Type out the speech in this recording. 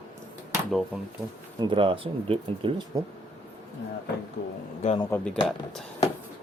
Dokon to. Ang grasa, ang dulas po. Natin kung gano'ng kabigat.